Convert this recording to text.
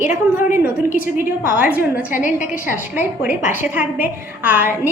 এরকম ধরনের নতুন কিছু ভিডিও পাওয়ার জন্য চ্যানেলটাকে সাবস্ক্রাইব করে পাশে থাকবে। আর।